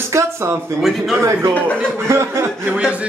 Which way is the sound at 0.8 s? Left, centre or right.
Centre.